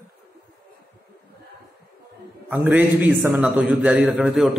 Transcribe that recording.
अंग्रेज भी इस समय न तो युद्ध जारी रख रहे थे और।